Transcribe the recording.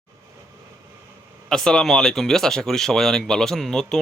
আসসালামু আলাইকুম ভিউয়ার্স, আশা করি সবাই অনেক ভালো আছেন। নতুন।